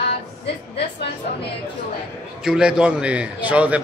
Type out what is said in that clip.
This one's only a QLED. QLED only. Yeah. So the